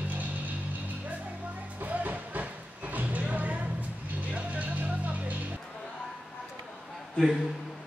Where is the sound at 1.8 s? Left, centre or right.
Right.